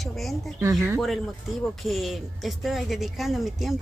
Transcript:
Venta por el motivo que estoy dedicando mi tiempo.